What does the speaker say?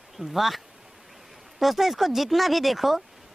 वाह दोस्तों, इसको जितना भी देखो।